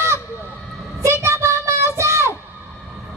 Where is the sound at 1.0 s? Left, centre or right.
Right.